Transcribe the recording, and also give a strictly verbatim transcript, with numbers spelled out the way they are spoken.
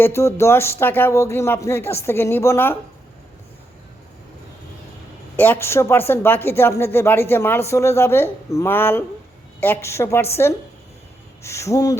যেহেতু দশ টাকা অগ্রিম আপনার কাছ থেকে নিব না, একশো পার্সেন্ট বাকিতে আপনাদের বাড়িতে মাল চলে যাবে। মাল একশো পার্সেন্ট সুন্দর।